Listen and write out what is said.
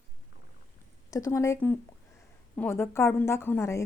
तर तुम्हाला एक मोदक काढून दाखवणार आहे.